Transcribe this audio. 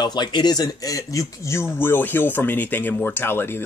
Like, it isn't, you will heal from anything in mortality.